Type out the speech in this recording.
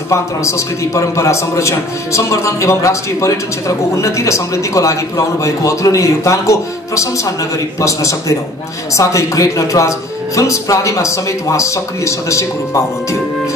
रूपान्तरण, संस्कृति परम्परा संरक्षण, सम्वर्धन एवं राष्ट्रिय पर्यटन क्षेत्रको उन्नति र समृद्धिको लागि पुर्याउनु भएको अतुलनीय योगदानको प्रशंसा नगरी बस्न सक्दैनौँ। साथै ग्रेट नटराज फिल्म्स प्रणालीमा समेत उहाँ सक्रिय सदस्यको रूपमा हुनुहुन्थ्यो।